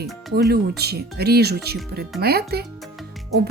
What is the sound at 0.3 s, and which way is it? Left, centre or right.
Speech, right.